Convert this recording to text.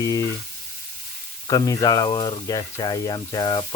कमी जाळावर गॅसच्या आई आमच्या.